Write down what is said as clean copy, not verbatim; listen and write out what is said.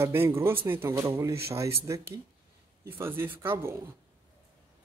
É bem grosso, né? Então agora eu vou lixar isso daqui e fazer ficar bom.